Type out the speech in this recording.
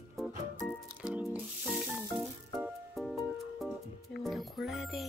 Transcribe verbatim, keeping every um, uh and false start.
다른 거 섞인 거구나. 이걸 다 골라야 돼.